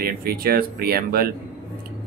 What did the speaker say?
Features, preamble.